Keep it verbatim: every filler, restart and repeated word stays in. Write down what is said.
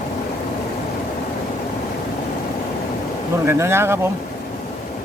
ลุ้นกันยาวๆครับผม